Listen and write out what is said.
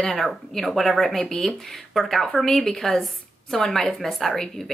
or, you know, whatever it may be, work out for me because someone might have missed that review.